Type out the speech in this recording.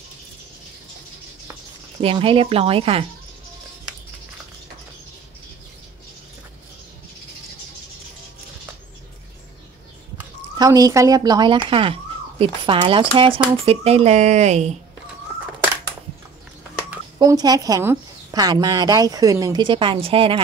เรียงให้เรียบร้อยค่ะ เท่านี้ก็เรียบร้อยแล้วค่ะ ปิดฝาแล้วแช่ช่องฟิตได้เลย กุ้งแช่แข็งผ่านมาได้คืนหนึ่งที่เจ๊ปานแช่นะคะ